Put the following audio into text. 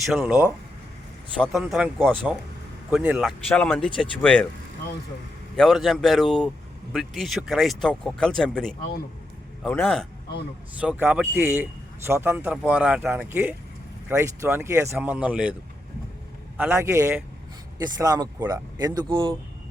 దేశంలో స్వతంత్రం కోసం కొన్ని లక్షల మంది చచ్చిపోయారు. అవును సార్. ఎవరు చంపారు? బ్రిటిష్ క్రైస్తవ కుక్కలు చంపినాయి. అవును. అవునా? అవును. సో కాబట్టి స్వతంత్ర పోరాటానికి క్రైస్తవానికి ఏ సంబంధం లేదు. అలాగే ఇస్లాంకి కూడా. ఎందుకు?